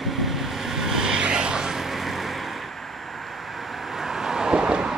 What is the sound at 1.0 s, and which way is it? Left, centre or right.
Vehicle, right.